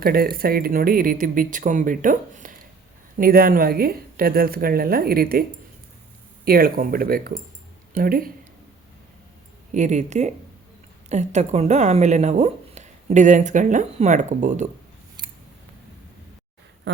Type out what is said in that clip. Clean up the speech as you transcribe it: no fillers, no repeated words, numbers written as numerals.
ಕಡೆ ಸೈಡ್ ನೋಡಿ, ಈ ರೀತಿ ಬಿಚ್ಕೊಂಬಿಟ್ಟು ನಿಧಾನವಾಗಿ ಟೆಸಲ್ಸ್ಗಳನ್ನೆಲ್ಲ ಈ ರೀತಿ ಎಳ್ಕೊಂಬಿಡಬೇಕು. ನೋಡಿ, ಈ ರೀತಿ ತಗೊಂಡು ಆಮೇಲೆ ನಾವು ಡಿಸೈನ್ಸ್ಗಳನ್ನ ಮಾಡ್ಕೋಬೋದು.